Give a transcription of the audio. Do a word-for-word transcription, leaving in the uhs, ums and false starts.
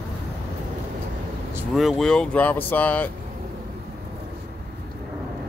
It's rear wheel, driver side.